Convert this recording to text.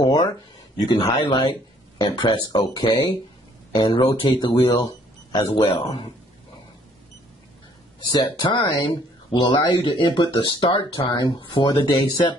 Or you can highlight and press OK and rotate the wheel as well. Set time will allow you to input the start time for the day set.